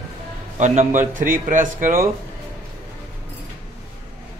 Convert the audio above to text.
और number 3 press करो।